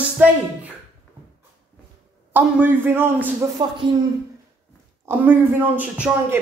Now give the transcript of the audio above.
Mistake. I'm moving on to try and get